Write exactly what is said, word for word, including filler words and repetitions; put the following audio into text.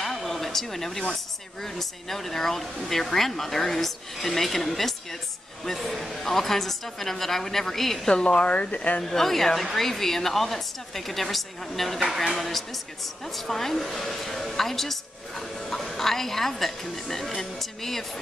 Out a little bit too, and nobody wants to say rude and say no to their old their grandmother who's been making them biscuits with all kinds of stuff in them that I would never eat. The lard and the... Oh yeah, the gravy and the, all that stuff. They could never say no to their grandmother's biscuits. That's fine. I just, I have that commitment, and to me, if